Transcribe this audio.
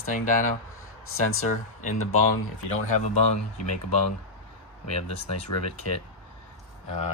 Mustang dyno. Sensor in the bung. If you don't have a bung, you make a bung. We have this nice rivet kit.